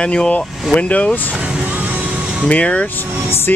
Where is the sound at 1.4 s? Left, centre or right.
Right.